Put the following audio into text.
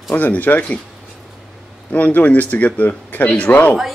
I was only joking. I'm doing this to get the cabbage roll.